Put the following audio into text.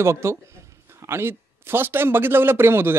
बघतो आणि first time बघितलं गेलं प्रेम होतो.